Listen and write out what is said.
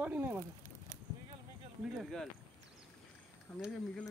নাই মাছ। আমি আগে মিগেল।